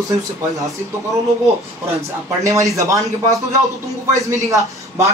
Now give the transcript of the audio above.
उससे फैज़ हासिल तो करो लोगों, और पढ़ने वाली ज़बान के पास तो जाओ तो तुमको फैज़ मिलेगा।